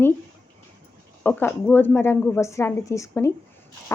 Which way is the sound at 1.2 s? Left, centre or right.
Centre.